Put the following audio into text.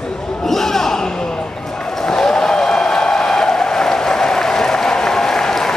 Lena!